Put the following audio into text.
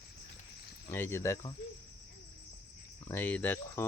এই যে দেখো, এই দেখো।